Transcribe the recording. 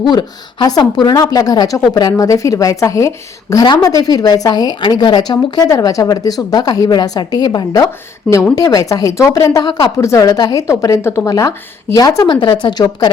धूर हा संपूर्ण आपल्या घराच्या कोपऱ्यांमध्ये फिरवायचा आहे, घरामध्ये फिरवायचा आहे आणि घराच्या मुख्य दरवाजावरती सुद्धा काही वेळासाठी हे भांडं नेऊन ठेवायचं आहे. जोपर्यंत हा कापूर जळत आहे तोपर्यंत तुम्हाला याच मंत्राचा जप करायचा.